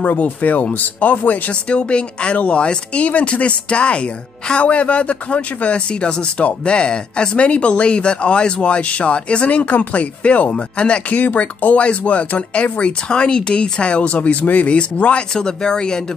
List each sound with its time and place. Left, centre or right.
0.0 s speech: left; by 16.0 s centre